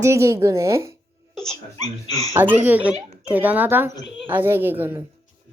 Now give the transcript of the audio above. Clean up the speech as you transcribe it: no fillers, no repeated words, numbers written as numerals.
아재 개그네. 아재 개그 대단하다. 아재 개그는.